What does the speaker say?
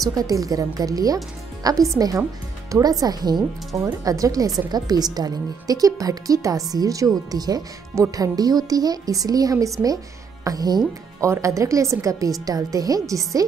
सरसों का तेल गरम कर लिया। अब इसमें हम थोड़ा सा हींग और अदरक लहसुन का पेस्ट डालेंगे। देखिए भटकी तासीर जो होती है वो ठंडी होती है, इसलिए हम इसमें हींग और अदरक लहसुन का पेस्ट डालते हैं, जिससे